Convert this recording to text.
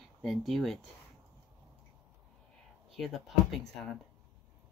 Then do it. Hear the popping sound.